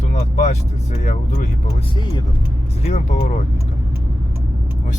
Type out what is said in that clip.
У нас, бачите, це я у другій полосі їду з лівим поворотником. Ось.